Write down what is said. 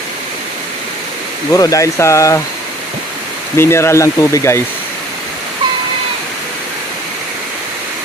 Siguro dahil sa mineral ng tubig, guys.